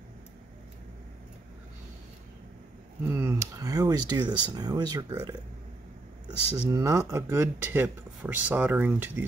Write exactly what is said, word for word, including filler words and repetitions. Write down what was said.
Hmm, I always do this and I always regret it. This is not a good tip for soldering to these.